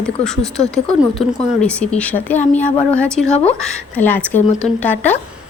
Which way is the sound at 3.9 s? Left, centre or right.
Centre.